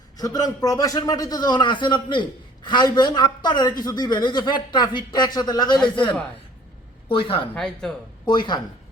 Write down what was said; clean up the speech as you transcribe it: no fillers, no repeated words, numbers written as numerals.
সুতরাং প্রবাসের মাটিতে যখন আসেন আপনি খাইবেন, আপনারা কিছু দিবেন। এই যে ফ্যাটটা ফিটটা একসাথে লাগাই লাইছেন, কই খান? খাই তো। কই খান?